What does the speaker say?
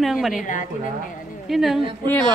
หนึ่งบัดนี้ ที่หนึ่งเนี่ย ที่หนึ่ง นี่บ่